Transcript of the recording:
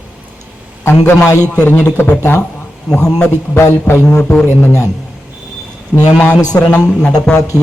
അംഗമായി തിരഞ്ഞെടുക്കപ്പെട്ട മുഹമ്മദ് ഇക്ബാൽ പൈങ്ങോട്ടൂർ എന്ന ഞാൻ നിയമാനുസരണം നടപ്പാക്കിയ.